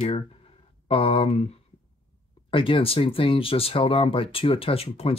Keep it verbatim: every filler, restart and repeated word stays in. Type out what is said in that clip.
Here. Um, again, same thing, just held on by two attachment points.